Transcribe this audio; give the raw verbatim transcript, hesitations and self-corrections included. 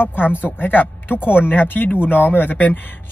ความสุขให้กับทุกคนนะครับที่ดูน้องไม่ว่าจะเป็น